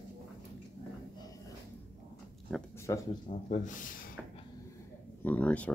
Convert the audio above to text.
Got the assessor's office, human resource.